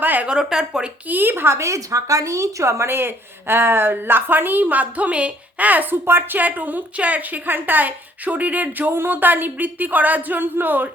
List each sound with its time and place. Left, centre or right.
0.0 s a sound: right
0.3 s speech: centre
1.0 s a woman's voice: right
1.5 s a woman's voice: right